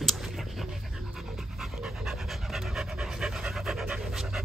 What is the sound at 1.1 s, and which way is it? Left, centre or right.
Pant, centre.